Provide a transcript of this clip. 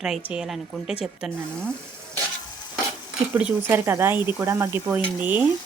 Try చేయాలనుకుంటే చెప్తున్నాను. ఇప్పుడు చూసారు కదా, ఇది కూడా మగ్గిపోయింది.